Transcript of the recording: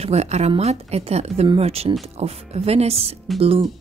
Первый аромат — это The Merchant of Venice Blue.